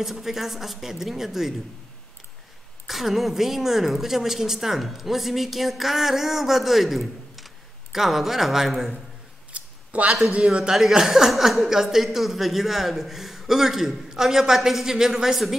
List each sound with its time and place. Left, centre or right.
0.0 s a woman's voice: centre
2.9 s a woman's voice: centre
9.5 s a sound: right
10.3 s a man's voice: right
10.8 s a woman's voice: centre